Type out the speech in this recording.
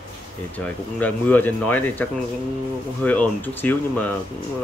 Thì trời cũng đang mưa cho nên nói thì chắc cũng hơi ồn chút xíu, nhưng mà cũng.